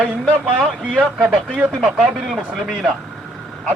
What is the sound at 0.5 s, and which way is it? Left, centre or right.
Speech, centre.